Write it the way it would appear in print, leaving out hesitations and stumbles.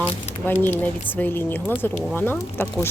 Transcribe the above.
Ванільна від своєї лінії глазурована, також.